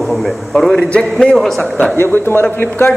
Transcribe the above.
में, और वो रिजेक्ट नहीं हो सकता। ये कोई तुम्हारा फ्लिपकार्ट।